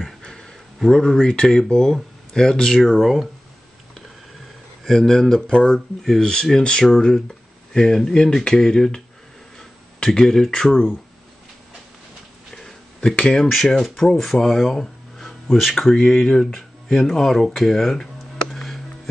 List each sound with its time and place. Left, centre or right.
0.2 s a sound: centre
0.9 s speech: centre
2.8 s speech: centre
4.8 s speech: centre
5.5 s speech: centre
13.1 s speech: left
13.4 s speech: centre
18.5 s music: centre